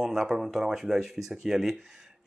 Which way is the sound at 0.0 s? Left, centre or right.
Centre.